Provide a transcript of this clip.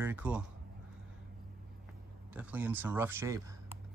Very cool. Definitely in some rough shape.